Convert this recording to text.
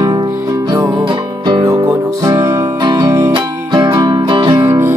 No lo conocí.